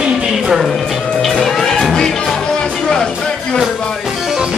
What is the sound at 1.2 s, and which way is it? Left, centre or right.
Music, centre.